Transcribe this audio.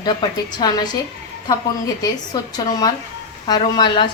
धपाटे छान असे थापून घेते. स्वच्छ रुमाल, हा रुमाल.